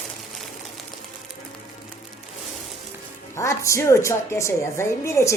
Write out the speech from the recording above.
Hapşu, çok yaşa, yazayım bir reçete.